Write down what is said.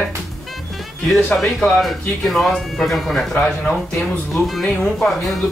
Queria deixar bem claro aqui que nós, do programa Quilometragem, não temos lucro nenhum com a venda do